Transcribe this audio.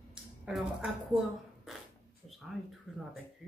Alors, à quoi? Je sais rien du tout, je me rappelle plus.